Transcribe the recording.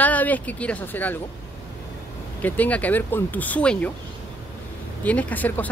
Cada vez que quieras hacer algo que tenga que ver con tu sueño, tienes que hacer cosas.